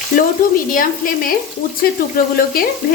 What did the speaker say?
Low to medium ফ্লেমে উচ্ছের টুকরোগুলোকে।